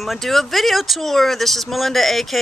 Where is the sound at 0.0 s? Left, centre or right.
Centre.